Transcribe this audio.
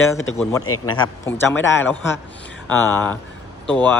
คือตระกูลมดเอ็กนะครับ ผมจำไม่ได้แล้วว่า ตัว